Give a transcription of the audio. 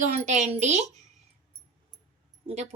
ఉంటాయండి. ఇంకా.